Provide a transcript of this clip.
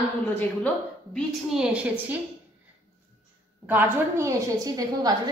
মূলো যেগুলো, বিট নিয়ে এসেছি, গাজর নিয়ে এসেছি। দেখুন গাজরের।